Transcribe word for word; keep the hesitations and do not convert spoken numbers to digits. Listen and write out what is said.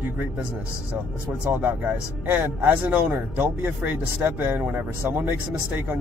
Do great business. So that's what it's all about, guys. And as an owner, don't be afraid to step in whenever someone makes a mistake on